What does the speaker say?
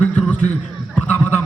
बसले बदा बदा.